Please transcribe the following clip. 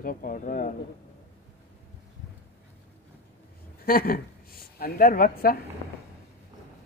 सब फाड़ रहा है यार। अंदर बक्सा।